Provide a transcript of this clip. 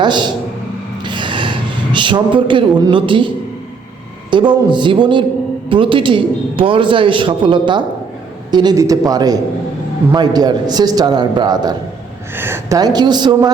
সম্পর্কের উন্নতি এবং জীবনের প্রতিটি পর্যায়ে সফলতা এনে দিতে পারে। My dear sister R brother, thank you so much.